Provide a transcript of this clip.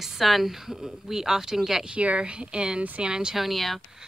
Sun we often get here in San Antonio.